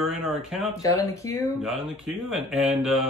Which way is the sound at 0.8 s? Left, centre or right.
Centre.